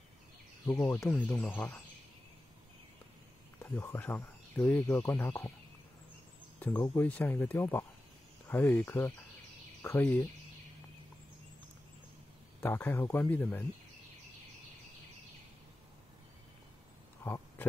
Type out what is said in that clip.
如果我动一动的话，它就合上了，留一个观察孔。整个乌龟像一个碉堡，还有一颗可以打开和关闭的门。好，这。